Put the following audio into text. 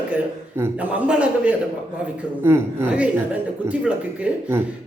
நம்ம அம்பாளாகவே அதை பாவிக்கிறோம். ஆகையினால இந்த குத்தி விளக்குக்கு.